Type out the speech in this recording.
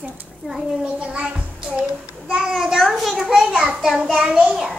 So I can make a lunch. Dada, don't take a picture of them down there.